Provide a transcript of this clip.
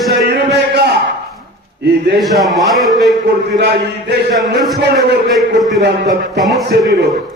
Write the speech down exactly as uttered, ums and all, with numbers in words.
ಇರಬೇಕಾ? ಈ ದೇಶ ಮಾರೋರ್ ಕೈ ಕೊಡ್ತೀರಾ, ಈ ದೇಶ ನಡ್ಸ್ಕೊಂಡು ಹೋಗೋರ್ ಕೈ ಕೊಡ್ತೀರಾ ಅಂತ ತಮಗ್ ಸೇರಿರೋದು.